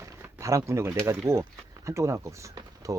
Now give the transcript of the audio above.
바람구녕을 내가지고 한쪽으로 나갖고 더.